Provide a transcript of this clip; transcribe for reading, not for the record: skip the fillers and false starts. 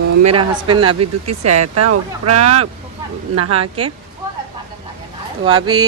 मेरा हस्बैंड अभी ड्यूटी से आया था, वो पूरा नहा के, तो अभी।